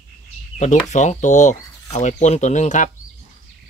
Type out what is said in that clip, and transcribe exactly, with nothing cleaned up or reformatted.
ปลาดุกสองตัวเอาไว้ป่นตัวหนึ่งครับ